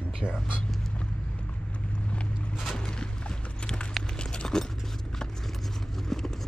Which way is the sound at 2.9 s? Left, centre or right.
Centre.